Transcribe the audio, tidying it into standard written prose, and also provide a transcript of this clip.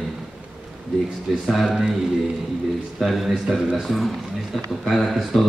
De expresarme y de estar en esta relación, en esta tocada que es todo.